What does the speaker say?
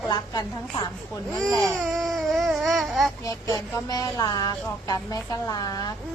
รักกันทั้งสามคนนั่นแหละ ยายแกนก็แม่รักออกกันแม่ก็รัก